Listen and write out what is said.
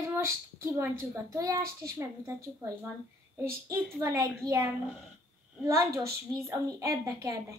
Most kibontjuk a tojást, és megmutatjuk, hogy van. És itt van egy ilyen langyos víz, ami ebbe kell.